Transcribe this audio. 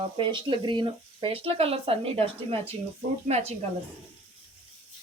Pastel green, pastel colours అన్ని dusty matching, fruit matching colours.